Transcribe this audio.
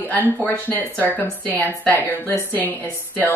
The unfortunate circumstance that your listing is still